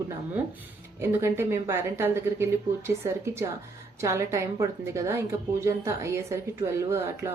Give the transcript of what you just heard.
ఎందుకంటే మేము పేరెంటాల దగ్గరికి వెళ్ళి పూజ చేసేసరికి చాలా టైం పడుతుంది కదా. ఇంకా పూజ అంతా అయ్యేసరికి 12 అట్లా.